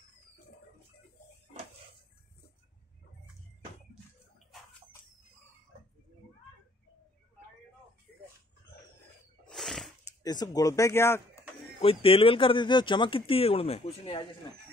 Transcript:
इस गुड़ पे क्या कोई तेल वेल कर देते हो? चमक कितनी है गुड़ में? कुछ नहीं है इसमें।